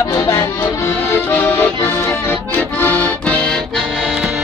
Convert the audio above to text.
Band.